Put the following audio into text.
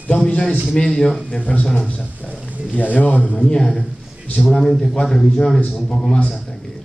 2,5 millones de personas hasta el día de hoy, mañana, y seguramente 4 millones o un poco más hasta que